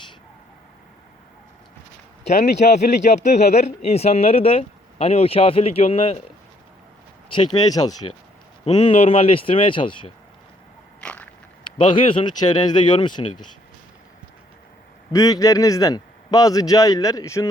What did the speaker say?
Kendi kafirlik yaptığı kadar insanları da hani o kafirlik yoluna çekmeye çalışıyor. Bunu normalleştirmeye çalışıyor. Bakıyorsunuz, çevrenizde görmüşsünüzdür. Büyüklerinizden bazı cahiller şunları